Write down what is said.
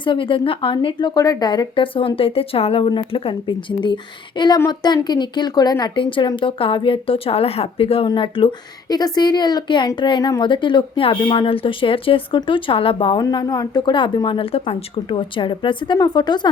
విధంగా అన్నిట్లో కూడా డైరెక్టర్స్ వంతు అయితే చాలా ఉన్నట్లు కనిపించింది. ఇలా మొత్తానికి నిఖిల్ కూడా నటించడంతో కావ్యతో చాలా హ్యాపీగా ఉన్నట్లు, ఇక సీరియల్కి ఎంటర్ అయిన మొదటి లుక్ని అభిమానులతో షేర్ చేసుకుంటూ చాలా బాగున్నాను అంటూ కూడా అభిమానులతో పంచుకుంటూ వచ్చాడు. ప్రస్తుతం ఆ ఫొటోస్.